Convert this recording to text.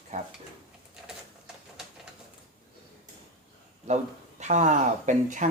ครับ เราถ้าเป็นช่าง